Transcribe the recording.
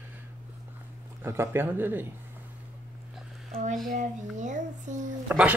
Tá com a perna dele aí. Olha o aviãozinho. Abaixa.